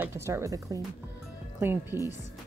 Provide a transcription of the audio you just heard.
Like to start with a clean, clean piece.